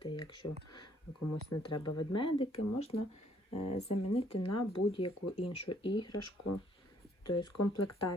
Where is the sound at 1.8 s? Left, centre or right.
Centre.